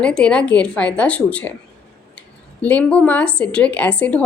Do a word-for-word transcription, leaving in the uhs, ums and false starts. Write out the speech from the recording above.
અને તેના ગેરફાયદા શું છે? લીંબુમાં સિટ્રિક એસિડ.